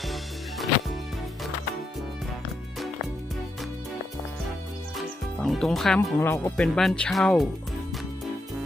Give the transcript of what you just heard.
ฝั่งตรงข้ามของเราก็เป็นบ้านเช่า